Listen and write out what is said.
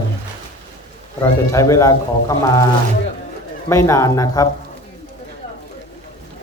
เราจะใช้เวลาขอขมา ไม่นานนะครับ